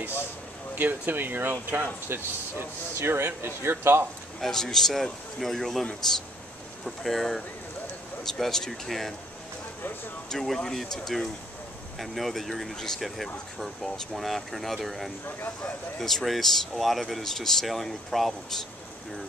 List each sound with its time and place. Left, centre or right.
0.7 s speech: right
4.4 s speech: centre
10.3 s speech: centre
15.2 s speech: left
16.0 s speech: centre